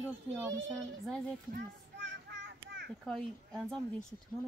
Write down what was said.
یا مثلا زنگ زنگ پلیس. یه کاری انجام بدیم ستون.